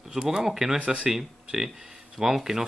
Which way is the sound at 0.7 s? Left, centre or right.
Right.